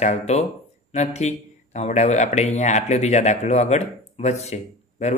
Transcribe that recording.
ચાલતો નથી. તો આપણે અહીંયા આટલે સુધી જ આ દાખલો આગળ વધશે, બરાબર.